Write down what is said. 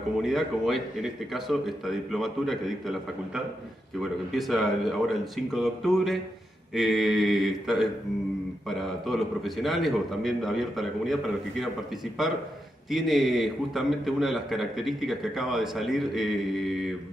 Comunidad, como es en este caso esta diplomatura que dicta la facultad, que bueno, que empieza ahora el 5 de octubre, está para todos los profesionales o también abierta a la comunidad para los que quieran participar. Tiene justamente una de las características que acaba de salir.